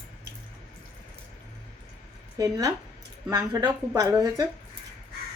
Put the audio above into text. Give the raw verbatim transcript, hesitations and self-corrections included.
খেয়ে নিলাম। মাংসটাও খুব ভালো হয়েছে।